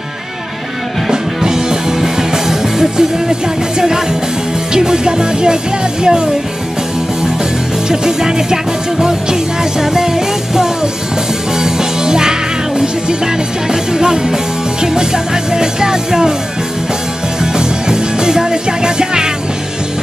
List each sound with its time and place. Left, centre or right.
1.1 s music: right
7.9 s music: centre
17.4 s music: right